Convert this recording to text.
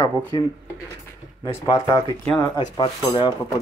Acabou que minha espátula tava pequena, a espátula que eu levo pra poder